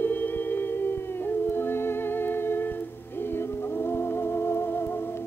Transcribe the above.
With it all.